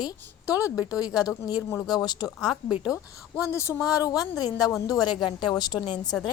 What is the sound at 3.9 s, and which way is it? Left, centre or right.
Speech, left.